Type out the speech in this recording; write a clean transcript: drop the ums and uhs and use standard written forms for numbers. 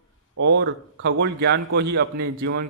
और खगोल ज्ञान को ही अपने जीवन।